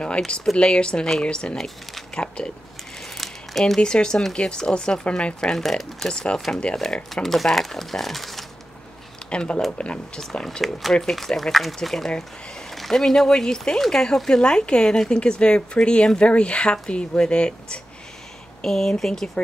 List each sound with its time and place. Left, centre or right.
0.6 s speech: centre
3.2 s a sound: centre
3.8 s speech: centre
5.6 s speech: centre
6.0 s speech: centre
6.3 s speech: centre
9.3 s speech: left
10.4 s speech: centre